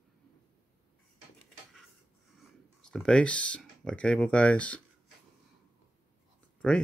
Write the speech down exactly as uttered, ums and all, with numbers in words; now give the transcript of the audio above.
It's the base by Cableguys. Great.